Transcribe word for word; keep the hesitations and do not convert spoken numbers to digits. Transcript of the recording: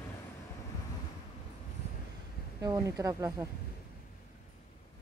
Qué bonita la plaza.